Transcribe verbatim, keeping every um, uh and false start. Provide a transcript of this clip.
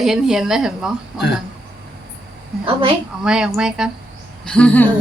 เห็นเห็นเลยเห็นบ่ว่าซั่น เอาไหม เอาไหมเอาไหมกัน เออ